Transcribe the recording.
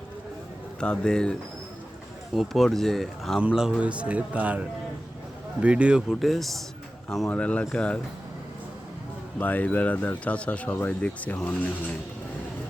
তাদের উপর যে হামলা হয়েছে তার ভিডিও ফুটেজ আমার এলাকার ভাই বেড়াদার চাচা সবাই দেখছে হন্যে হয়ে।